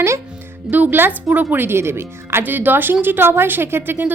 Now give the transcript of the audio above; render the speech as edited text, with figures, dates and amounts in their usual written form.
2 glass পুরোপুরি দিয়ে দেবে। আর যদি 10 ইঞ্চি টব হয় সেক্ষেত্রে কিন্তু